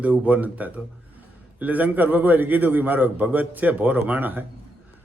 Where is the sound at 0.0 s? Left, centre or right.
Centre.